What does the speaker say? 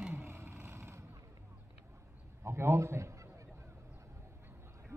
Okay, all set.